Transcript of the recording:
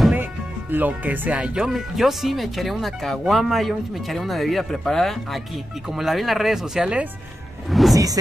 Lo que sea, yo sí me echaría una caguama, yo me echaría una bebida preparada aquí. Y como la vi en las redes sociales, si se